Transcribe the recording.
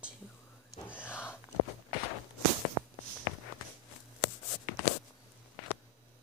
2.